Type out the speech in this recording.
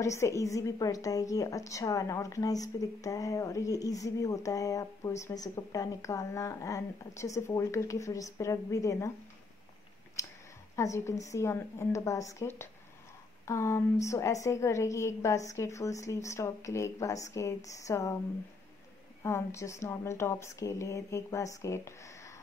और इससे इजी भी पड़ता है, ये अच्छा एंड ऑर्गेनाइज भी दिखता है और ये इजी भी होता है आपको इसमें से कपड़ा निकालना एंड अच्छे से फोल्ड करके फिर इस पर रख भी देना, as you can see on in the basket. So ऐसे करें कि एक basket full sleeves top के लिए, एक basket just normal tops के लिए, एक बास्केट।